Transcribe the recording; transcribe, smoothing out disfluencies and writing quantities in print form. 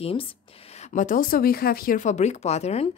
But also we have here fabric pattern.